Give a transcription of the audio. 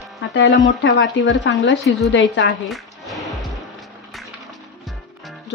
आता याला मोठ्या वातीवर चांगलं शिजू द्यायचं आहे.